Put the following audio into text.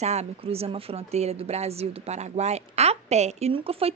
Sabem, cruzamos a fronteira do Brasil, do Paraguai, a pé e nunca foi.